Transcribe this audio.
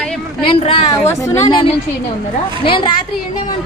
నేను వస్తున్నా. నేను రాత్రి.